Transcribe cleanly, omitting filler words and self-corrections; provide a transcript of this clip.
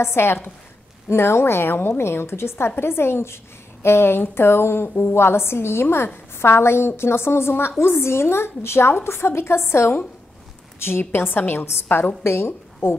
Certo. Não é o momento de estar presente. Então, o Wallace Lima fala em que nós somos uma usina de autofabricação de pensamentos para o bem ou